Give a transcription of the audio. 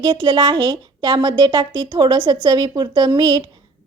घेतलेलं आहे, त्यामध्ये टाकते थोडंसं चवीपुरतं मीठ.